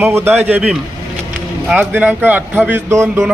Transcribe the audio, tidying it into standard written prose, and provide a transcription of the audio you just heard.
बुद्धाय, जय भीम. आज दिनांक 28/2/2.